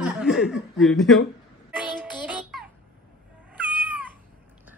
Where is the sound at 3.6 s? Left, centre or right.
Centre.